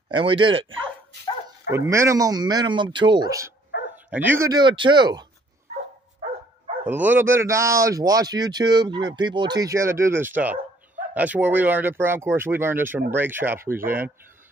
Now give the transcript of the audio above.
And we did it with minimum tools. And you could do it too. With a little bit of knowledge, watch YouTube, people will teach you how to do this stuff. That's where we learned it from. Of course, we learned this from the brake shops we was in.